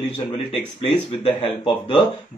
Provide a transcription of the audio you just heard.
Generally takes place with the help of the